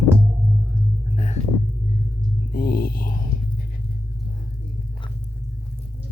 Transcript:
นะ นี่